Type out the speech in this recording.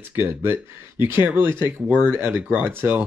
It's good, but you can't really take word out of Grodzel.